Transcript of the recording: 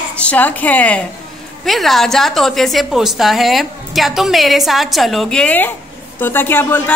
शक है। फिर राजा तोते से पूछता है, क्या तुम मेरे साथ चलोगे? तोता क्या बोलता?